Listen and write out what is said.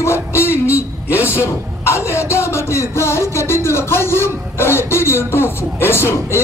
Ddiini. Yesebo. Allah yagamba nti dhalika dini lqayim, eyo eddiini entuufu. Esebo.